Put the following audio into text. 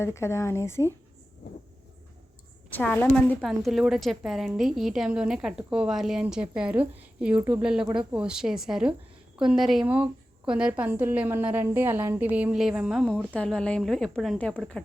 కదా అనేసి. చాలామంది పంతులు కూడా చెప్పారండి, ఈ టైంలోనే కట్టుకోవాలి అని చెప్పారు. యూట్యూబ్లలో కూడా పోస్ట్ చేశారు. కొందరు పంతులు ఏమన్నారంటే అలాంటివి ఏం లేవమ్మా, ముహూర్తాలు అలా ఏం లేవు, ఎప్పుడంటే అప్పుడు.